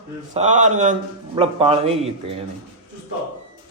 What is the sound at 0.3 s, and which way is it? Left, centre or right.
A man's voice, right.